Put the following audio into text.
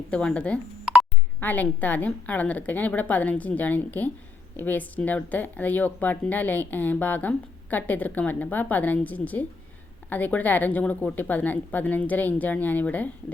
വേണ്ടത്. ആ ലെങ്ത്ത് ആദ്യം അളന്നെടുക്കുക. ഞാനിവിടെ 15 ഇഞ്ചാണ് എനിക്ക് വേസ്റ്റിന്റെ അവിടുത്തെ, അതായത് യോക്ക് പാർട്ടിന്റെ ഭാഗം കട്ട് ചെയ്തെടുക്കാൻ പറ്റുന്നത്. അപ്പോൾ ആ 15 ഇഞ്ച് അതേ കൂടെ ഒരു അരഞ്ചും കൂടെ കൂട്ടി 15.5 ഇഞ്ചാണ് ഞാനിവിടെ.